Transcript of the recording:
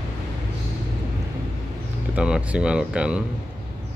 Kita maksimalkan.